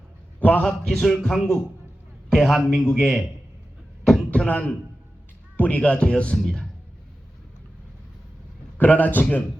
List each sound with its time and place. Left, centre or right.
0.3 s a sound: left
0.6 s a man's voice: centre
4.4 s a man's voice: left
6.3 s a man's voice: centre
8.8 s a man's voice: left